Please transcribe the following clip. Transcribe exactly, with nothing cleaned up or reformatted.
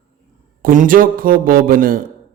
Kunchacko Boban.